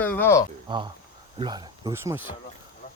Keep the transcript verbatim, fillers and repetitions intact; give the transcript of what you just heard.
아, 일로 와, 일로 와. 여기 숨어 있어.